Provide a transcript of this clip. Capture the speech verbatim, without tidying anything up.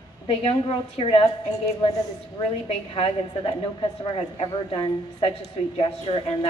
The young girl teared up and gave Linda this really big hug and said that no customer has ever done such a sweet gesture and that.